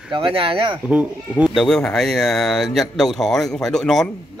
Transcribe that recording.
Chào cả nhà nhá. Đầu bếp Hải thì nhặt đầu thỏ này cũng phải đội nón.